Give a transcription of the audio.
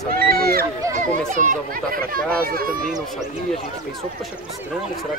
Sabia, começamos a voltar para casa, também não sabia, a gente pensou, poxa, que estranho, será